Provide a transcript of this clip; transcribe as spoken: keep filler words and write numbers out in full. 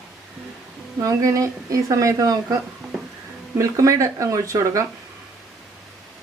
നമുക്കിനി ഈ സമയത്ത് നമുക്ക് മിൽക്ക് മെയ്ഡ് അങ്ങ് ഒഴിച്ചു കൊടുക്കാം.